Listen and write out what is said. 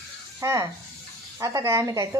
हां, आता काय आम्ही काय.